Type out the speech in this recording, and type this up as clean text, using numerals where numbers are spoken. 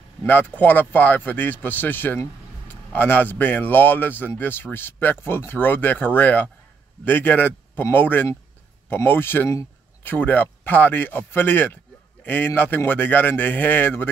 Not qualified for these positions and has been lawless and disrespectful throughout their career, they get a promotion through their party affiliate. Ain't nothing what they got in their head, what they